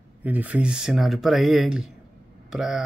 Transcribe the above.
Ele fez esse cenário para ele, para